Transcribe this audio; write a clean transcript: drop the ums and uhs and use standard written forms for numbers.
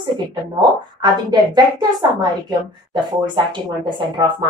കിട്ടുന്നോ അതിന്റെ vector സമ്മായിരിക്കും the force acting on the centre of mass.